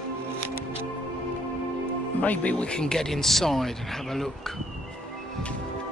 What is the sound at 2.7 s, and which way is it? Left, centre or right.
Speech, centre.